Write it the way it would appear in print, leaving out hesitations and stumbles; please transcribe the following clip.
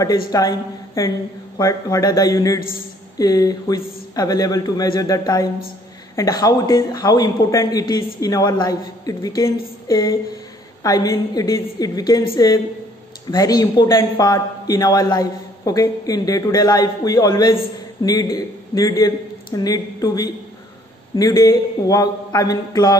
Is time and what are the units which available to measure the times, and how important it is in our life. It becomes a, I mean it becomes a very important part in our life. Okay, in day-to-day life we always need a work, I mean clock.